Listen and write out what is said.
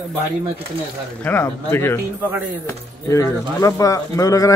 भारी में कितने सारे है ना, देखिए। तीन पकड़े ये देखो, ये देखिए, मतलब मेरे को लग रहा।